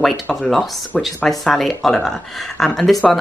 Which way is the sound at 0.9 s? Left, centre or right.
Centre.